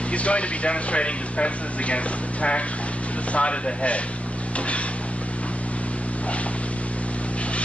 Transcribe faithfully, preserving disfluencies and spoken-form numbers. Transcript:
He's going to be demonstrating defenses against attack to the side of the head.